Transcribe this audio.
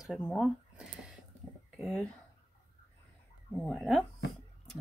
Mois. Donc, voilà.